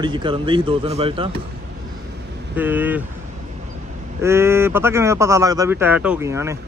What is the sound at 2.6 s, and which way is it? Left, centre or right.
Speech, centre.